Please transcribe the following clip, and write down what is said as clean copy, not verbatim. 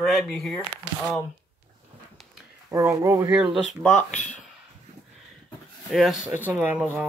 Grab you here. We're gonna go over here to this box. Yes, it's an Amazon.